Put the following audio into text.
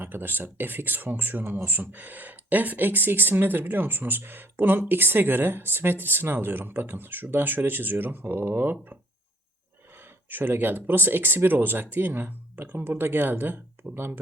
Arkadaşlar, fx fonksiyonum olsun. F eksi x'im nedir biliyor musunuz? Bunun x'e göre simetrisini alıyorum. Bakın şuradan şöyle çiziyorum. Hop. Şöyle geldik. Burası eksi 1 olacak değil mi? Bakın burada geldi. Buradan.